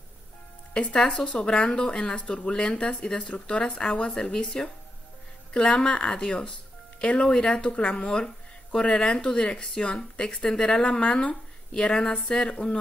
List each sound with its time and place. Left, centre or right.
0.7 s speech: left
7.2 s speech: centre